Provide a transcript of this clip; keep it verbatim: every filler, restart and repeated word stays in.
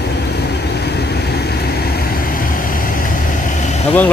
มาเบิ่ง